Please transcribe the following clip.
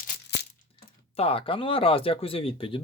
Так, а ну гаразд, дякую за відповіді.